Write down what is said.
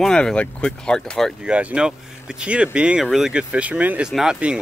I want to have a quick heart to heart, you guys. You know, the key to being a really good fisherman is not being